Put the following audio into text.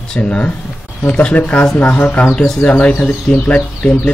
হচ্ছে না। তো আসলে কাজ না হওয়ার কারণটি হচ্ছে যে আমরা এখানে যে টেমপ্লেট